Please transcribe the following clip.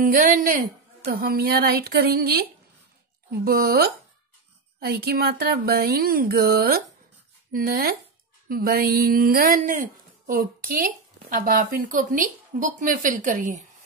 तो हम यहाँ राइट करेंगे ब, आई की मात्रा बैंग न, बैंगन। ओके, अब आप इनको अपनी बुक में फिल करिए।